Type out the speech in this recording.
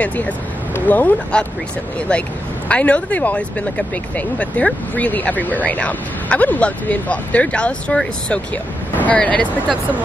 Fancy has blown up recently. Like, I know that they've always been like a big thing, but they're really everywhere right now. I would love to be involved. Their Dallas store is so cute. All right, I just picked up some